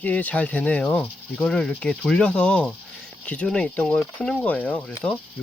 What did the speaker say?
이게 잘 되네요. 이거를 이렇게 돌려서 기존에 있던 걸 푸는 거예요. 그래서.